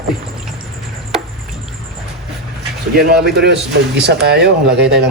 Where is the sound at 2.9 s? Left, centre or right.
Right.